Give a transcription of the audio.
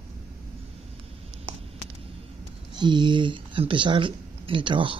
Y a empezar el trabajo.